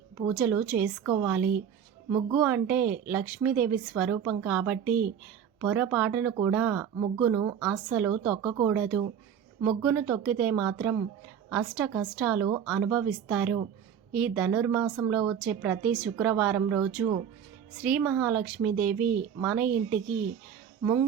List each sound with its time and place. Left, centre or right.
0.3 s a woman's voice: centre
1.4 s speech: right
2.0 s a woman's voice: centre